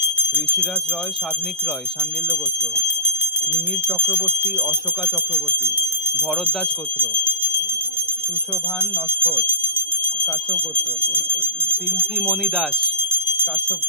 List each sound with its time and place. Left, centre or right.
0.0 s bell: right
4.1 s speech: right
7.1 s clock: right
8.8 s speech: right
12.2 s speech: centre